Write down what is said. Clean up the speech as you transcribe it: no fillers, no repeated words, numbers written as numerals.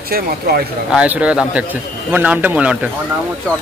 মাত্র 250 টাকা। 250 টাকা দাম থাকছে। তোমার নামটা মনে ওটা? আমার নাম হচ্ছে।